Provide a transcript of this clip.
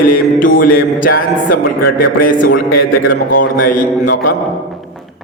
ടൂലെയും chance നമ്മൾ കിട്ടിയ പ്രൈസുകൾ ഏതൊക്കെ നമുക്ക് ഓർമ്മയായി നോക്കാം.